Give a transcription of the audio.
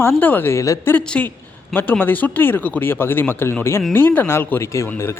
அந்த வகையில் திருச்சி மற்றும் அதை சுற்றி இருக்கக்கூடிய பகுதி மக்களினுடைய நீண்ட நாள் கோரிக்கை ஒன்று இருக்குது.